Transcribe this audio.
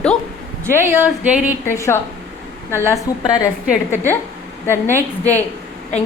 To JS dairy treasure. நல்லா சூப்பராக rest எடுத்துகிட்டு the next day.